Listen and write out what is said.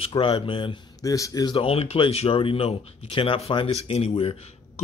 Subscribe, man. This is the only place you already know. You cannot find this anywhere.